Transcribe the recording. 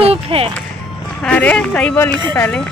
धूप है। अरे सही बोली थी पहले।